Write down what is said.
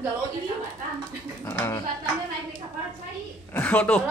Galoi. Di Batamnya naik di kapal cai. Waduh.